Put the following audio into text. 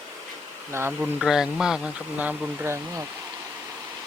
น้ำรุนแรงมากนะครับ น้ำรุนแรงมาก